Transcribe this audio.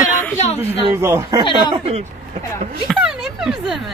Karanfil almışlar. Gidiyoruz abi. Karanfil. Bir tane hepimize mi?